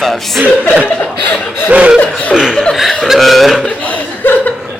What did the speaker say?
Все.